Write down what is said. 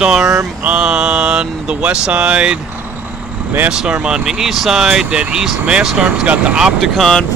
Arm on the west side, mast arm on the east side. That east mast arm's got the Opticon